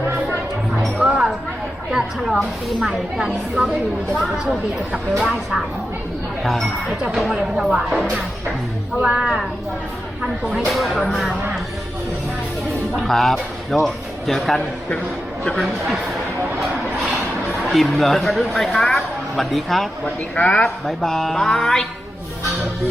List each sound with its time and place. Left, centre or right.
1.0 s music: centre
1.9 s speech: centre
5.2 s speech: centre
6.4 s speech: centre
7.2 s speech: centre
9.0 s speech: centre
10.7 s speech: centre
13.0 s speech: centre
17.6 s speech: centre
20.1 s speech: left
20.6 s speech: centre